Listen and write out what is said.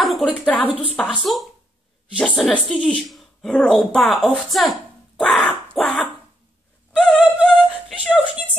Kolik trávy tu spáslo? Že se nestydíš, hloupá ovce. Kvák, kvák. Bába, když já už nic.